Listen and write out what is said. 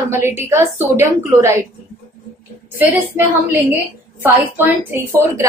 Normality का sodium chloride की। फिर इसमें हम लेंगे 5.34 ग्राम।